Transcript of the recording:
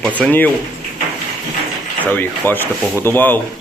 Пацанів. Це їх, бачите, погодував.